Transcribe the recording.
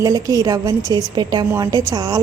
పిల్లలకి ఈ రవ్వని చేసి పెట్టాము అంటే చాలా.